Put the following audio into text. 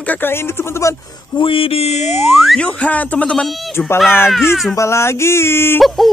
Kakak ini teman-teman. Widih. Yuhan teman-teman, jumpa lagi, jumpa lagi.